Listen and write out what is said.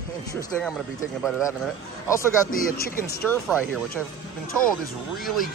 Interesting. I'm going to be taking a bite of that in a minute. Also got the chicken stir fry here, which I've been told is really